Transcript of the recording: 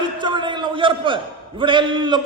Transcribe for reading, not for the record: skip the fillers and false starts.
മരിച്ചവരുടെയുള്ള ഉയർപ്പ് ഇവിടെ എല്ലാം.